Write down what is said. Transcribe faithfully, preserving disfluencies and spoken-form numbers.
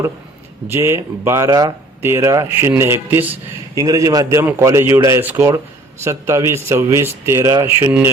जे बारा तेरा शून्य एकतीस. इंग्रजी माध्यम college U D I S code सत्तावीस सव्वीस तेरा शून्य.